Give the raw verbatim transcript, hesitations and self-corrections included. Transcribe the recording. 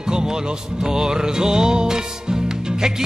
Como los tordos. Que.